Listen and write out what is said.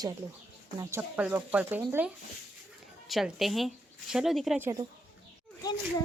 चलो, अपना चप्पल वप्पल पहन ले, चलते हैं। चलो दिख रहा, चलो।